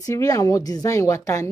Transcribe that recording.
Ti rí àwọn design wa ta.